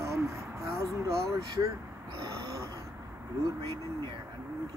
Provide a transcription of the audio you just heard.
My $1,000 shirt, blew it right in there. I didn't.